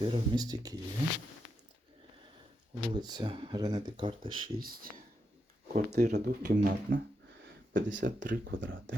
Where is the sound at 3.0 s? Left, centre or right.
Centre.